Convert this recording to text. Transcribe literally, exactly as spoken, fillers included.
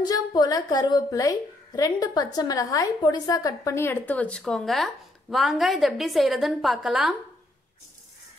கொஞ்சம் போல கருவேப்பிலை, ரெண்டு பச்சை மிளகாய் பொடிசா கட் பண்ணி எடுத்து வச்சுக்கோங்க. வாங்க இது எப்படி செய்யறதுன்னு பார்க்கலாம்.